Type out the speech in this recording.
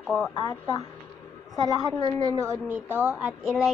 Ko at sa lahat ng nanood nito at i-like.